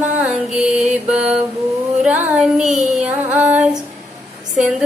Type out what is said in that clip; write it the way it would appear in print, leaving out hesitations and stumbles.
मांगे बहू रानी आज।